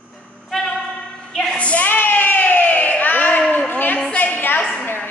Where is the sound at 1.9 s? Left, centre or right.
Left.